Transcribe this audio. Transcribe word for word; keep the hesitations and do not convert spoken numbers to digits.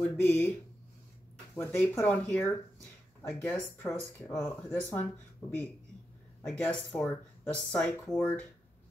Would be what they put on here. I guess pro, well, this one would be, I guess, for the psych ward.